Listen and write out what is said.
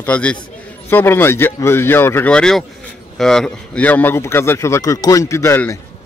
А здесь собрано, я уже говорил, я вам могу показать, что такое конь педальный.